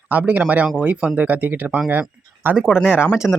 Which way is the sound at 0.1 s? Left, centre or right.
Right.